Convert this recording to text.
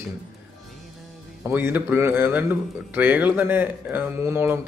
അപ്പോൾ ഇതിന്റെ ഏതാണ്ട് ട്രേകൾ തന്നെ മൂന്നോളം.